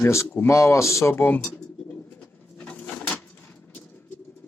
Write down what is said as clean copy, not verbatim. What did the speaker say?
Jest Kumała z sobą.